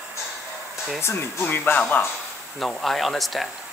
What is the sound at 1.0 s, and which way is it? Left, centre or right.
Speech, left.